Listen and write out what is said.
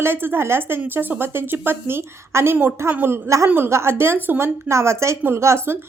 बोलायचं झाल्यास त्यांच्यासोबत त्यांची पत्नी आणि लहान मुलगा अध्ययन सुमन नावाचा एक मुलगा असून.